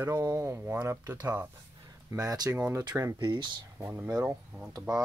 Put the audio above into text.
Middle, one up the top. Matching on the trim piece, one in the middle, one at the bottom.